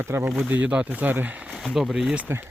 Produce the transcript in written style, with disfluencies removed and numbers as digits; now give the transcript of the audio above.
Треба буде їй дати зараз добре їсти.